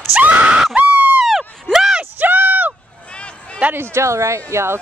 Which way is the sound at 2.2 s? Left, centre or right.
Right.